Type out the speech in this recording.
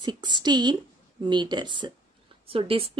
16 meters. So